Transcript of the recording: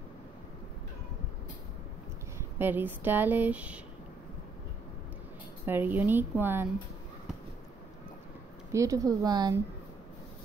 Very stylish, very unique one, beautiful one.